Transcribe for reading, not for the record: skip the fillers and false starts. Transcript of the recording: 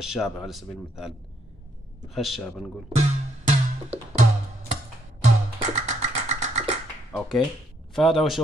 خشابة على سبيل المثال، خشابة نقول. Okay، فهذا هو.